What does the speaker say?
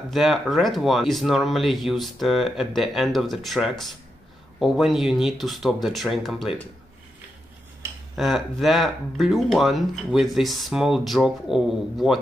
The red one is normally used at the end of the tracks or when you need to stop the train completely. The blue one with this small drop of water.